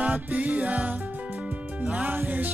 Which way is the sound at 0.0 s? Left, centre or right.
Right.